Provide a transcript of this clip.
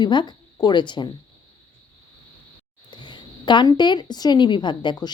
বিভাগ করেছেন। কান্টের শ্রেণীবিভাগ দেখো।